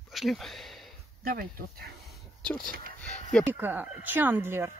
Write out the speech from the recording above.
Пошли. Давай тут. Черт. Чандлер.